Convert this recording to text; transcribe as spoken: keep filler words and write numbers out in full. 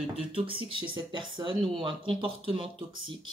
de toxique chez cette personne ou un comportement toxique.